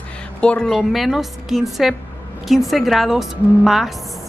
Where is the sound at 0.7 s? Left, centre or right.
Centre.